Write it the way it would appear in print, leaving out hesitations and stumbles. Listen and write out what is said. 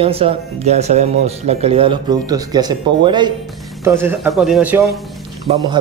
Ya sabemos la calidad de los productos que hace PowerA. Entonces, a continuación vamos a